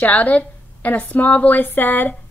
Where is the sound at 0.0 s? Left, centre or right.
Left.